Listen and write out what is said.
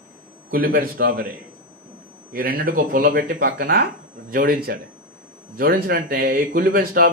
కుళ్ళిపోయిన స్ట్రాబెర్రీ, ఈ రెండింటికి ఒక పుల్ల పెట్టి పక్కన జోడించాడు. జోడించడంటే ఈ కుళ్ళిపోయిన స్ట్రాబెర్రీ.